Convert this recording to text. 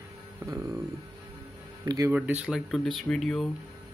Give a dislike to this video.